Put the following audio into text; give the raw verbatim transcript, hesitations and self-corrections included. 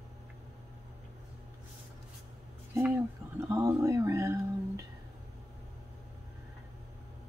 Okay, we're going all the way around.